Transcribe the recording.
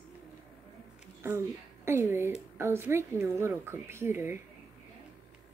Anyway, I was making a little computer.